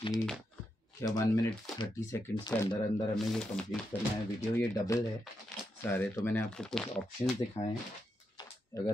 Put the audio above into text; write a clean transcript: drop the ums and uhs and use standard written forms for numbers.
कि क्या 1 minute 30 seconds के अंदर अंदर हमें ये कंप्लीट करना है वीडियो। ये डबल है सारे, तो मैंने आपको कुछ ऑप्शंस दिखाए हैं। अगर।